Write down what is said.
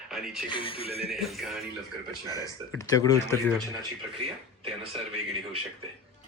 आणि चिकन तुलनेने हलका आणि लवकर पचणारे असतं. पुढच्याकडे उत्तर त्यामुळे पचनाची प्रक्रिया त्यानुसार वेगळी होऊ शकते.